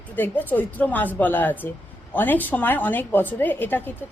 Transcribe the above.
একটু দেখবে চৈত্র মাস বলা আছে। অনেক সময় অনেক বছরে এটা কিন্তু।